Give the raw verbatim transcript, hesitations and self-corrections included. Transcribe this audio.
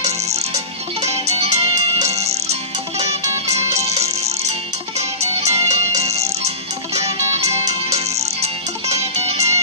(no speech)